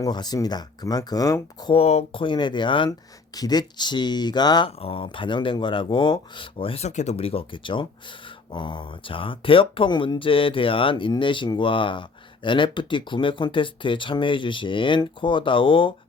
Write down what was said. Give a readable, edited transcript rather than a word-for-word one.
것 같습니다. 그만큼 코어 코인에 대한 기대치가 반영된 거라고 해석해도 무리가 없겠죠. 자, 대역폭 문제에 대한 인내심과 NFT 구매 콘테스트에 참여해주신 코어다오